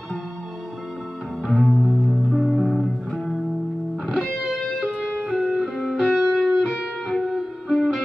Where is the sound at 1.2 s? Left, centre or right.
Centre.